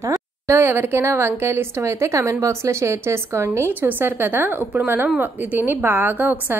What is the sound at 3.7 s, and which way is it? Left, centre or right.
A woman's voice, right.